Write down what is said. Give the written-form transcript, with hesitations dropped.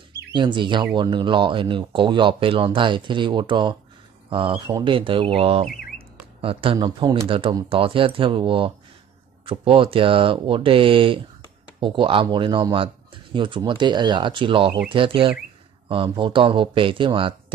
Nhưng gì cho我nửa lò nửa cổ giò bê lòn thay thế thì ô tô phong đen tới我thân nó phong lên tới trong tỏ thế theo我chủ bộ thì我đây我个阿摩的nó mà nhiều chủ mà tết à chỉ lò hồ thế thế hồ to hồ bể thế mà.